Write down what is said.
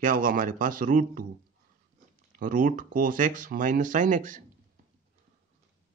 क्या होगा हमारे पास? Root two root cos x minus sine x।